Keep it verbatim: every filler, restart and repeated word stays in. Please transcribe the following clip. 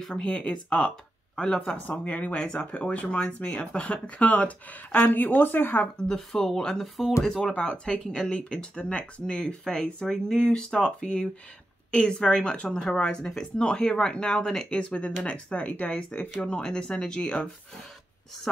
From here is up. I love that song, The Only Way Is Up. It always reminds me of that card. Um, you also have the Fool, and the Fool is all about taking a leap into the next new phase. So a new start for you is very much on the horizon. If it's not here right now, then it is within the next thirty days. If you're not in this energy of